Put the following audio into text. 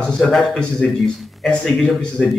A sociedade precisa disso. Essa igreja precisa disso.